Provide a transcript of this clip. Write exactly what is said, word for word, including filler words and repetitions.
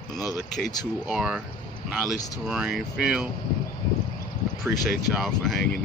Another K two R Knowledge Terrain film. Appreciate y'all for hanging.